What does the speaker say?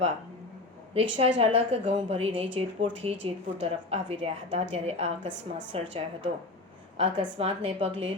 રિક્ષા ચાલક ઘઉં ભરીને જેતપુરથી જેતપુર તરફ આવી રહ્યા હતા ત્યારે આ અકસ્માત સર્જાયો હતો. આ અકસ્માતને પગલે